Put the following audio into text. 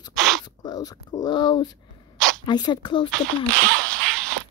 Close, close, close. I said close the browser.